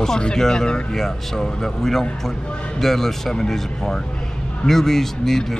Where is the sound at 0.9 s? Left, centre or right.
Centre.